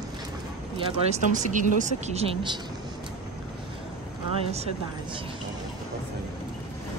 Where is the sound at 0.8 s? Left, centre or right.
Right.